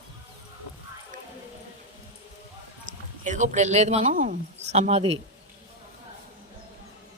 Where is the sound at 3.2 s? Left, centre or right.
Right.